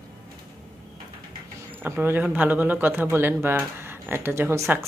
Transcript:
আপনারা যখন ভালো ভালো কথা বলেন বা একটা যখন